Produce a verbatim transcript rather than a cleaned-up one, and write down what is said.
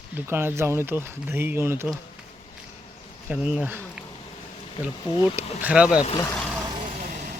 दुकानात जाऊन येतो, दही घेऊन येतो, कारण त्याला पोट खराब आहे आपलं.